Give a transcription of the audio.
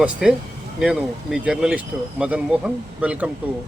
నమస్తే, నేను మీ journalist Madan Mohan. Welcome to